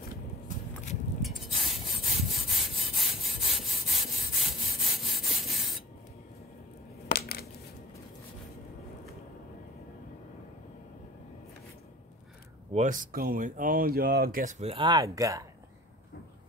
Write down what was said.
What's going on, y'all? Guess what I got?